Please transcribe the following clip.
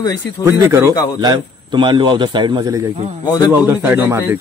कुछ भी करो लाइव तो मान लो उधर साइड में चले जाएगी, फिर वो उधर साइड में मार देगी।